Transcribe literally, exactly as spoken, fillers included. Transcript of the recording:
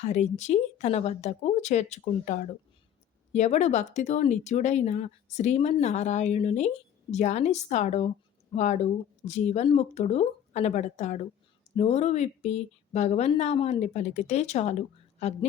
హరించి తన వద్దకు చేర్చుకుంటాడు. ఎవడు భక్తితో నిత్యుడైన శ్రీమన్నారాయణుని ధ్యానిస్తాడో వాడు జీవన్ముక్తుడు అనబడతాడు. నోరు విప్పి భగవన్నామాన్ని పలికితే చాలు, అగ్ని.